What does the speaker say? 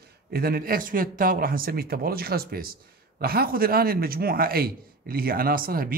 إذا ال X ويا ال tau راح نسميه topological space. راح اخذ الآن المجموعة A اللي هي عناصرها B.